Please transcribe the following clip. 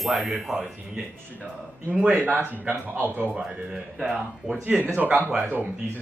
外约炮的经验。是的。因为拉琴刚从澳洲回来，对不对？对啊。我记得你那时候刚回来的时候，我们第一次。